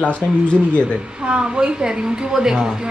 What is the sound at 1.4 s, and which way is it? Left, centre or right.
A woman's voice, right.